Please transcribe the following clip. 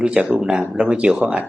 รู้จักรูปนาม แล้วไม่เกี่ยวข้องอัต